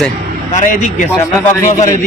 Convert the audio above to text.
তারা এদিক গেছে, আমরা কক্সবাজারের।